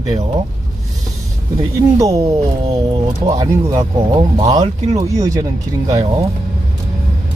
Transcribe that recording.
데요. 근데 임도도 아닌 것 같고 마을길로 이어지는 길인가요?